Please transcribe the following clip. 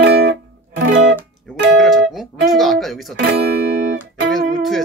요거 두 개를 잡고 root가 아까 여기 있었죠. 여기는 root에.